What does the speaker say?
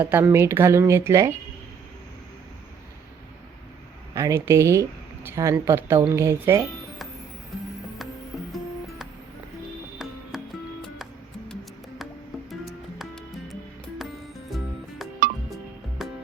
आता मीठ घालून घेतलं आहे आणि तेही छान परतवून घ्यायचं आहे.